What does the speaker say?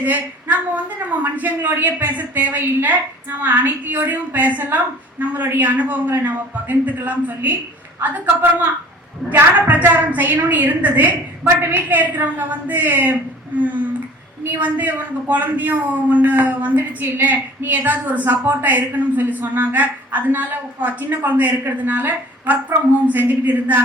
நம்ம வந்து நம்ம மனுஷங்களோடயே பேச தேவையில்லை, நம்ம அனைத்தையோடையும் பேசலாம், நம்மளுடைய அனுபவங்களை நம்ம பகிர்ந்துக்கலாம் சொல்லி அதுக்கப்புறமா தியான பிரச்சாரம் செய்யணும்னு இருந்தது. பட் வீட்டில் இருக்கிறவங்க வந்து நீ வந்து உனக்கு குழந்தையும் ஒன்று வந்துடுச்சு இல்லை, நீ ஏதாவது ஒரு சப்போர்ட்டாக இருக்கணும்னு சொல்லி சொன்னாங்க. அதனால சின்ன குழந்தை இருக்கிறதுனால work from home செஞ்சுக்கிட்டு இருந்தாங்க.